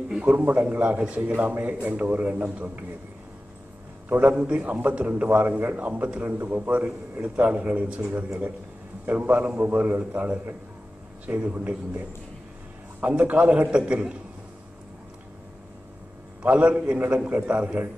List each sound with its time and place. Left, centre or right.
0.1 s a man's voice: centre
4.1 s a man's voice: right
6.2 s a man's voice: right
13.0 s a man's voice: right
16.4 s a man's voice: right